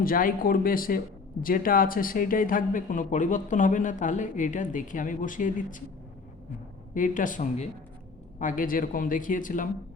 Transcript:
যাই করবে সে যেটা আছে সেইটাই থাকবে, কোনো পরিবর্তন হবে না। তাহলে এইটা দেখে আমি বসিয়ে দিচ্ছি। এইটার সঙ্গে আগে যেরকম দেখিয়েছিলাম।